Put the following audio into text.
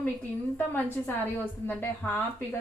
మీకు ఇంత మంచి శారీ వస్తుందంటే హ్యాపీగా.